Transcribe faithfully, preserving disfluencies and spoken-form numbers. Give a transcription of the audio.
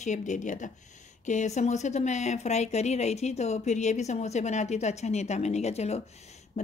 Shape दे दिया था कि समोसे तो मैं फ्राई कर ही रही थी, तो फिर ये भी समोसे बनाती तो अच्छा नहीं था। मैंने कहा चलो।